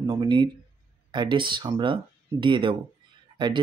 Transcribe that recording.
নমিনির address আমরা দিয়ে দেব। Address.